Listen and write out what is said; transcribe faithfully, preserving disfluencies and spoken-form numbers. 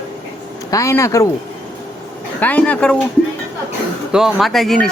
કાંઈ ના કરવું, કાંઈ ના કરવું તો માતાજીની.